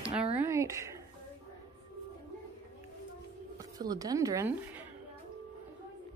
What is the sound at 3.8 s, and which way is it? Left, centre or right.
Speech, centre.